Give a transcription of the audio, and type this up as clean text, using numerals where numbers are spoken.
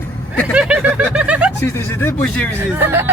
Siz de boşayabilirsiniz.